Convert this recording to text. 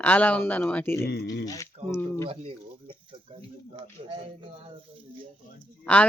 అలా ఉందన్నమాట ఇది. ఆమె.